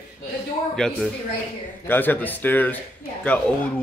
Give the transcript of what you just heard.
The door used to be right here. Guys got the stairs. Yeah. Got old.